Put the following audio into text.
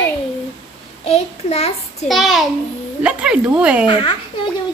8 plus 2. 10. Let her do it.